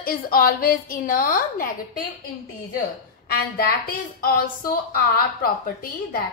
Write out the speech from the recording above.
Is always in a negative integer, and that is also our property, that